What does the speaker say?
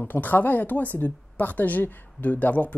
Ton travail à toi, c'est de partager, d'avoir.